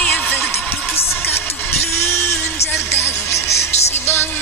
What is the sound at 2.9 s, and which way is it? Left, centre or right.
Music, left.